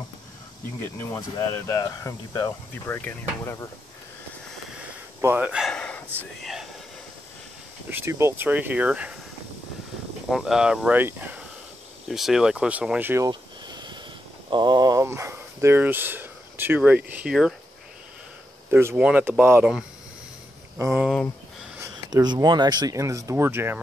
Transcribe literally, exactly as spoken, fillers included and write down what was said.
You can get new ones of that at uh, Home Depot if you break any or whatever. But let's see. There's two bolts right here. One, uh, right, you see, like close to the windshield. Um, there's two right here. There's one at the bottom. Um, there's one actually in this door jamb.